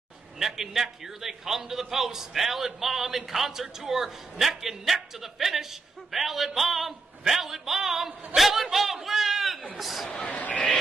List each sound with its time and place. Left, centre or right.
0.4 s a man's voice: centre
10.0 s speech: centre
10.3 s speech: left